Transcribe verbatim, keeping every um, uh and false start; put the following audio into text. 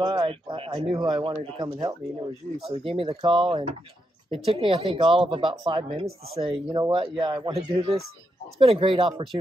I, I knew who I wanted to come and help me, and it was you. So he gave me the call, and it took me, I think, all of about five minutes to say, you know what, yeah, I want to do this. It's been a great opportunity.